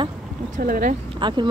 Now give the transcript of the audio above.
अच्छा लग रहा है आखिर।